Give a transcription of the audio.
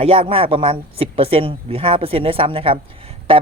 ายากมากประมาณ 10%หรือ 5%ด้วยซ้ำนะครับ แต่